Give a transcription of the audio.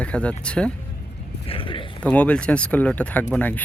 দেখা যাচ্ছে। তো মোবিল চেঞ্জ করলে ওটা থাকবো না।